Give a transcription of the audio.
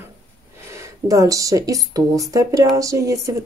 Дальше из толстой пряжи, если вы